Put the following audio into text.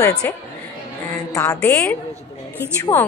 হয়েছে, তাদের কিছু।